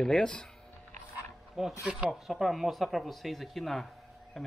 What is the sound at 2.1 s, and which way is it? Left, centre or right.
Speech, centre.